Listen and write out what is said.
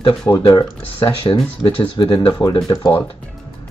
The folder sessions, which is within the folder default.